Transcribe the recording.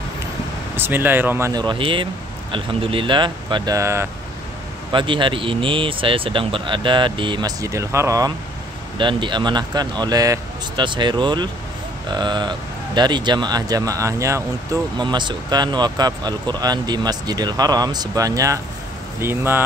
Bismillahirrahmanirrahim. Alhamdulillah, pada pagi hari ini saya sedang berada di Masjidil Haram dan diamanahkan oleh Ustaz Hairul dari jamaah-jamaahnya untuk memasukkan wakaf Al-Quran di Masjidil Haram sebanyak 5